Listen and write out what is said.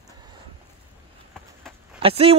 I see